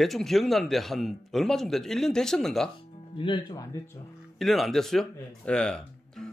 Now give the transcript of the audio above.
대충 기억나는데 한 얼마 좀 됐죠? 1년 되셨는가? 1년이 좀 안 됐죠. 1년 안 됐어요? 네. 예.